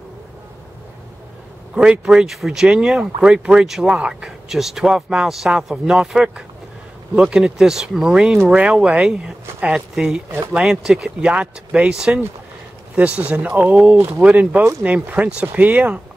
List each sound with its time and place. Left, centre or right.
1.8 s a man's voice: centre